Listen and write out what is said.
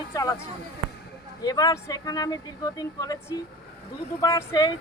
চালাচ্ছিল। এবার সেখানে আমি দীর্ঘদিন করেছি, দুবার সেই।